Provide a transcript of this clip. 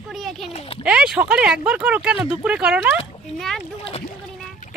করি এখানে। এই সকালে একবার করো কেন, দুপুরে করো না? না, দুপুরে করি না।